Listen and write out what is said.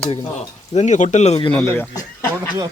இது எங்கே ஹோட்டலில் தூக்கின்னு வந்தவையா?